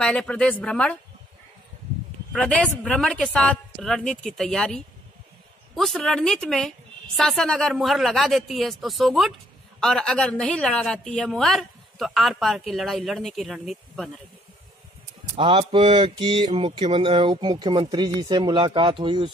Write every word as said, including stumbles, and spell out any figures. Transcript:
पहले प्रदेश भ्रमण, प्रदेश भ्रमण के साथ रणनीति की तैयारी। उस रणनीति में शासन अगर मुहर लगा देती है तो सो गुड, और अगर नहीं लगाती है मुहर तो आर पार की लड़ाई लड़ने की रणनीति बन रही है। आप की मुख्यमंत्री उप मुख्यमंत्री जी से मुलाकात हुई।